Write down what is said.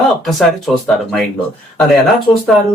ఒక్కసారి చూస్తారు మైండ్ లో. అలా ఎలా చూస్తారు?